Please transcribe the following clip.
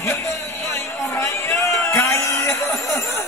ไก่อะไรอ่ะ ไก่